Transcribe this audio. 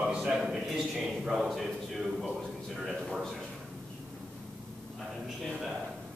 August 2nd, but is changed relative to what was considered at the work session. I understand that.